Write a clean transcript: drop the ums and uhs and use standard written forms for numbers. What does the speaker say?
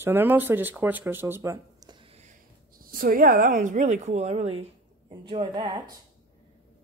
So they're mostly just quartz crystals, but so yeah, that one's really cool. I really enjoy that.